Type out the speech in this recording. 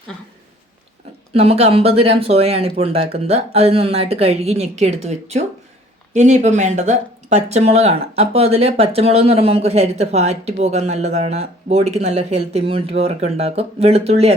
നമുക്ക് 50 ഗ്രാം സോയയാണ് ഇപ്പോൾ ഉണ്ടാക്കുന്നത്. അത് നന്നായിട്ട് കഴുകി ഞെക്കിയെടുത്ത് വെച്ചു. ഇനിയിപ്പം വേണ്ടത് പച്ചമുളകാണ്. അപ്പോൾ അതിൽ പച്ചമുളക് എന്ന് പറയുമ്പോൾ നമുക്ക് ശരീരത്തെ ഫാറ്റ് പോകാൻ നല്ലതാണ്, ബോഡിക്ക് നല്ല ഹെൽത്ത് ഇമ്മ്യൂണിറ്റി പവറൊക്കെ ഉണ്ടാക്കും. വെളുത്തുള്ളി.